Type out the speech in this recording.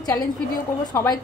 Challenge video করবো, সবাই।